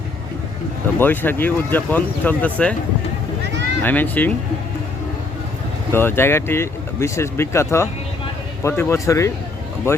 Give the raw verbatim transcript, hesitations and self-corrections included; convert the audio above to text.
তো বৈশাখী উদযাপন চলতেছে ময়মনসিংহ। তো জায়গাটি বিশেষ বিখ্যাত, প্রতি বছরই।